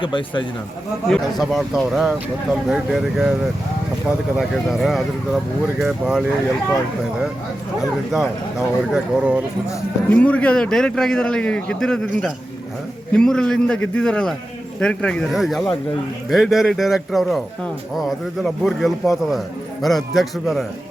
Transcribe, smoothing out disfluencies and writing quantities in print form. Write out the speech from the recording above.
ಬಯಸ್ತಾ ಇದ್ದೀನಿ ನಾನು. ಕೆಲಸ ಮಾಡ್ತಾವ್ರೆ ಮತ್ತು ಅಲ್ಲಿ ಮೈನ್ ಡೈರಿಗೆ ಸಂಪಾದಕರಾಗಿದ್ದಾರೆ. ಅದರಿಂದ ನಮ್ಮ ಊರಿಗೆ ಭಾಳ ಹೆಲ್ಪ್ ಆಗ್ತಾ ಇದೆ. ಅದರಿಂದ ನಾವು ಅವರಿಗೆ ಗೌರವವನ್ನು ಸೂಚಿಸ್ತೇವೆ. ನಿಮ್ಮೂರಿಗೆ ಡೈರೆಕ್ಟರ್ ಆಗಿದ್ದಾರಲ್ಲ ಈಗ ಗೆದ್ದಿರೋದ್ರಿಂದ, ನಿಮ್ಮೂರಲ್ಲಿಂದ ಗೆದ್ದಿದ್ದಾರಲ್ಲ, ಡೈರೆಕ್ಟರ್ ಆಗಿದ್ದಾರೆ. ಎಲ್ಲ ಡೈರಿ ಡೈರೆಕ್ಟರ್ ಅವರು. ಅದರಿಂದ ನಮ್ಮೂರಿಗೆ ಹೆಲ್ಪ್ ಆಗ್ತದೆ. ಬೇರೆ ಅಧ್ಯಕ್ಷರು ಬೇರೆ.